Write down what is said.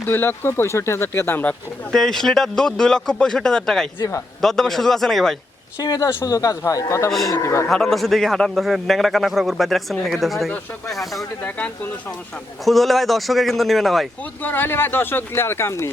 2,65,000 টাকা দাম রাখবো। 23 লিটার দুধ 2,65,000 টাকায়। জি ভাই। দরদামের সুযোগ আছে নাকি ভাই? সীমিত সুযোগ আছে ভাই, কথা বলে নিতে পারবে। হাঁটান দর্শক দেখি, হাঁটান দর্শক, ন্যাংরা কানা খোরা করে বাদ রাখছেন নাকি দর্শক দেখি। দর্শক ভাই হাঁটাহুটি দেখান, কোনো সমস্যা নেই। খুদ হলে ভাই দর্শকের কিন্তু নিবে না ভাই। খুদ গড় হলে ভাই দর্শক আর কাম নেই।